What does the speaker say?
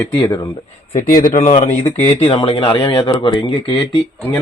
Set ചെയ്തിട്ടുണ്ടെന്ന് പറഞ്ഞാൽ ഇത് കയറ്റി നമ്മളിങ്ങനെ അറിയാൻ വയ്യാത്തവർക്ക് പറയും, എങ്കിൽ കയറ്റി ഇങ്ങനെ.